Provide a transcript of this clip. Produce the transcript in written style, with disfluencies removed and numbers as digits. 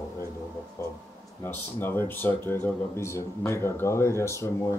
E-Doga pa na web sajtu E-Doga Biz je mega galerija, sve moje.